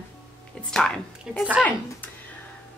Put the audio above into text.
It's time. It's time.